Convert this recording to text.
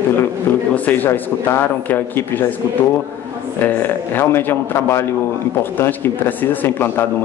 Pelo que vocês já escutaram, que a equipe já escutou, realmente é um trabalho importante que precisa ser implantado no